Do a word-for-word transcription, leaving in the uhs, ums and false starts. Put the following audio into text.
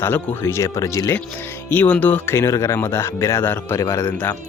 ತಾಲೂಕು, ವಿಜಯಪುರ ಜಿಲ್ಲೆ. ಈ ಒಂದು ಖೈನೂರು ಗ್ರಾಮದ ಬಿರಾದಾರ್ ಪರಿವಾರದಿಂದ.